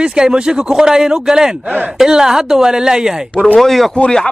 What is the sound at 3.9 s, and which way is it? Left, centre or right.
Speech, left.